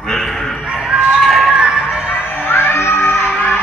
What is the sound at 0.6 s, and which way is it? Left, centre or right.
Basketball bounce, right.